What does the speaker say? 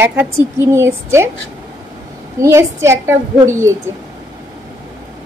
দেখাচ্ছি কি নিয়ে এসছে। নিয়ে এসছে একটা ঘড়ি, এই যে।